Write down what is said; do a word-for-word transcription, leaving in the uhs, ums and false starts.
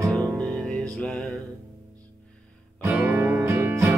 Tell me these lines all the time.